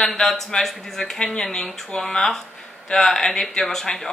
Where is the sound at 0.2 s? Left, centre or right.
Centre.